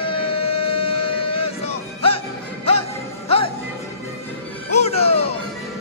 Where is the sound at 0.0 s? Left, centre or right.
Centre.